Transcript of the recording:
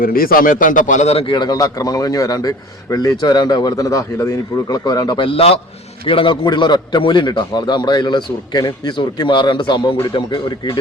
ഈ സമയത്താണ് പലതരം കീടങ്ങളുടെ അക്രമങ്ങൾ കഴിഞ്ഞ് വരാണ്ട്, വെള്ളിയാഴ്ച വരാണ്ട്, അതുപോലെ തന്നെ ഇലതീനി പുഴുക്കളൊക്കെ വരാണ്ട്. അപ്പോൾ എല്ലാ കീടങ്ങൾക്കും കൂടിയുള്ള ഒരു ഒറ്റമൂലി ഉണ്ട് കേട്ടോ. വളരെ നമ്മുടെ കയ്യിലുള്ള സുർക്കയാണ്. ഈ സുർക്കി മാറേണ്ട സംഭവം കൂടിയിട്ട് നമുക്ക് ഒരു.